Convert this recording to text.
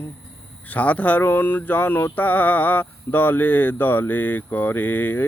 সাধারণ জনতা দলে দলে করে।